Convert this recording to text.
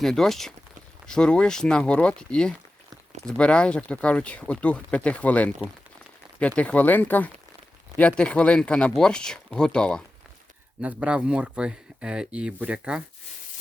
Не дощ, шуруєш на город і збираєш, як то кажуть, оту п'ятихвилинку. П'ятихвилинка на борщ готова. Назбирав моркви і буряка.